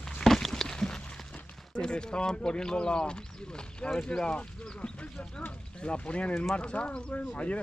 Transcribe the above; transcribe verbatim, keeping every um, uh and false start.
Estaban poniendo la, a ver si la, la ponían en marcha. Ayer.